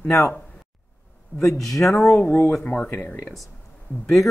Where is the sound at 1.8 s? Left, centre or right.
Centre.